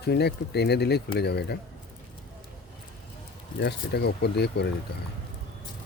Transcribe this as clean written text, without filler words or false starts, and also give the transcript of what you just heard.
কিছুই না, একটু টেনে দিলেই খুলে যাবে এটা। জাস্ট এটাকে ওপর দিয়ে করে দিতে হয়।